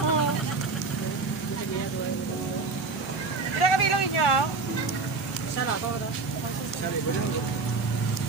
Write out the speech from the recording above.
Pila ka bilog inyo, ah? Isa lang ako, no? 1,000 lang.